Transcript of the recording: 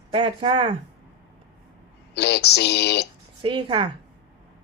8ค่ะ เลข 4 4ค่ะ